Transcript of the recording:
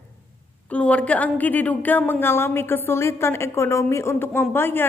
Keluarga Anggi diduga mengalami kesulitan ekonomi untuk membayar